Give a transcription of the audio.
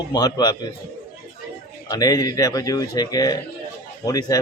ખૂબ મહત્ત્વ આપ્યું છે અને એ જ રીતે આપણે જોયું છે કે મોદી સાહેબ.